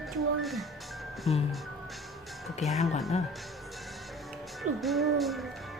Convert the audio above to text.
Chuông kìa. Ừ. Cái hang quán đó.